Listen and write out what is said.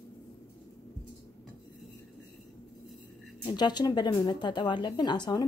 እጃችንን በደንብ መታጠብ አለብን። አሳውንም